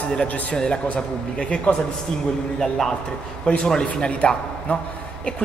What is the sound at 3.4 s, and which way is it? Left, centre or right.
A man's voice, left.